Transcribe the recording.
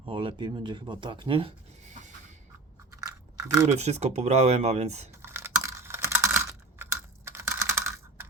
O, lepiej będzie chyba tak, nie? Dziury wszystko pobrałem, a więc.